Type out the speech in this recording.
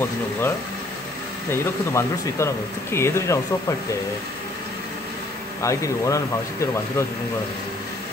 거든요, 그걸. 근데 이렇게도 만들 수 있다는 거예요. 특히 얘들이랑 수업할 때 아이들이 원하는 방식대로 만들어주는 거는.